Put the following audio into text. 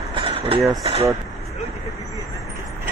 बढ़िया सा।